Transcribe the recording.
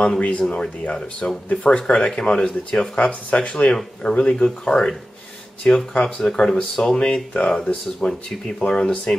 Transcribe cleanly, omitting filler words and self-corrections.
One reason or the other. So the first card that came out is the Two of Cups. It's actually a really good card. Two of Cups is a card of a soulmate. This is when two people are on the same